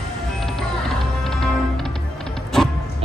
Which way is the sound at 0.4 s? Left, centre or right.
Centre.